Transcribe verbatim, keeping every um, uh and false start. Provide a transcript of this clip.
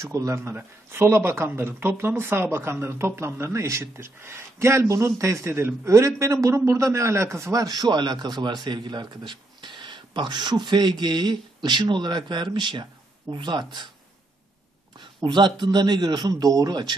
Olanlara. Sola bakanların toplamı sağa bakanların toplamlarına eşittir. Gel bunu test edelim. Öğretmenim bunun burada ne alakası var? Şu alakası var sevgili arkadaşım. Bak şu F G'yi ışın olarak vermiş ya. Uzat. Uzattığında ne görüyorsun? Doğru açı.